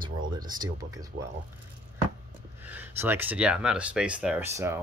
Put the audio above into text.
World at a steelbook as well. So like I said, yeah, I'm out of space there, so.